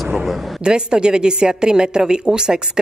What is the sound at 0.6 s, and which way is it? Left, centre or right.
A woman's voice, right.